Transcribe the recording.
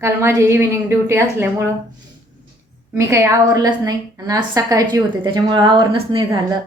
काल माझी evening duty असल्यामुळं मी काही आवरलंच नाही आणि आज सकाळची होते, त्याच्यामुळं आवरणच नाही झालं.